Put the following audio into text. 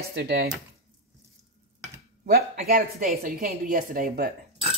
Yesterday. Well, I got it today, so you can't do yesterday, but.